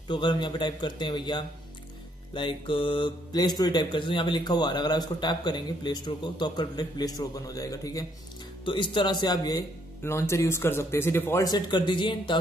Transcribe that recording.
तो अगर हम यहाँ पे टाइप करते हैं भैया like play store type करते हैं, तो यहाँ पे लिखा हुआ आ रहा है। अगर आप इसको टैप करेंगे प्ले स्टोर को तो आपका direct play store open हो जाएगा, ठीक है। तो इस तरह से आप ये लॉन्चर यूज कर सकते हैं। इसे डिफॉल्ट सेट कर दीजिए।